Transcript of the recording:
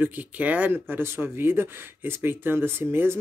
O que quer para a sua vida, respeitando a si mesma.